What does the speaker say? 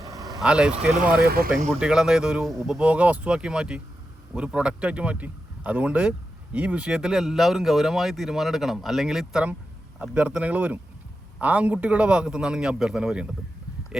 ആ life style മാറിയപ്പോൾ പെൺകുട്ടികളെന്താ ചെയ്തു? ഒരു ഉപഭോഗ വസ്തുവാക്കി മാറ്റി, ഒരു പ്രൊഡക്റ്റാക്കി മാറ്റി. അതുകൊണ്ട് ഈ വിഷയത്തിൽ എല്ലാവരും ഗൗരവമായി തീരുമാനമെടുക്കണം. അല്ലെങ്കിൽ ഇത്തരം അഭ്യർത്ഥനകൾ വരും. ആൺകുട്ടികളുടെ ഭാഗത്തു നിന്നാണ് ഇനി അഭ്യർത്ഥന വരേണ്ടത്.